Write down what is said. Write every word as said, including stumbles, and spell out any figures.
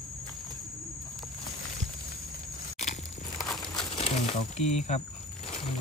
เพิ่งเกากี้ครับ